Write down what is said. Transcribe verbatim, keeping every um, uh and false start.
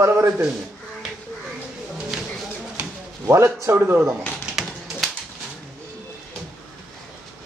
വലവരെ തിരിഞ്ഞ് വലച്ചവിടി തൊഴുതമ്മ.